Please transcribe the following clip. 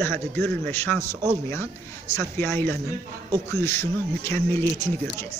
Daha da görülme şansı olmayan Safiye Ayla'nın okuyuşunun mükemmeliyetini göreceksiniz.